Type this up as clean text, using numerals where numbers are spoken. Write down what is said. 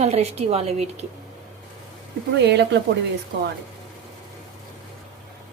Rest ఇవ్వాలి వీటికి. ఇప్పుడు ఏలకుల పొడి వేసుకోవాలి.